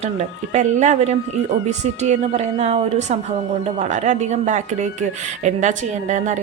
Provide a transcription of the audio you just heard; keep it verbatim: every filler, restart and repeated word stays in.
ഉണ്ട്. ഇപ്പം എല്ലാവരും ഈ ഒബിസിറ്റി എന്ന് പറയുന്ന ആ ഒരു സംഭവം കൊണ്ട് വളരെയധികം ബാക്കിലേക്ക്, എന്താ ചെയ്യേണ്ടതെന്ന്.